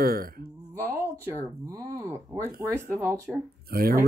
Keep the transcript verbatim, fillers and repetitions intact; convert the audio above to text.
Vulture. Where, where's the vulture? There.